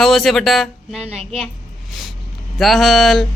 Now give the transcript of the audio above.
ખાવો છે બટા? ના ના, ક્યાં? જાહલ.